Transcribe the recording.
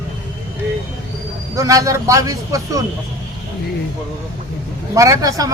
2022 पासून मराठा समाज.